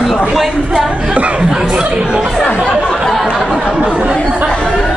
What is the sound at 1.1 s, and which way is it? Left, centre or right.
Speech, right.